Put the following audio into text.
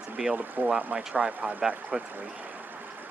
To be able to pull out my tripod that quickly.